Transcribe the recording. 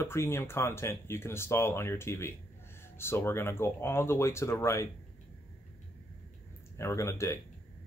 Premium content you can install on your TV. So we're going to go all the way to the right and we're going to dig.